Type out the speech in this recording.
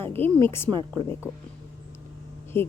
Mix ಮಾಡ್ಕೊಳ್ಬೇಕು. ಹೀಗೆ.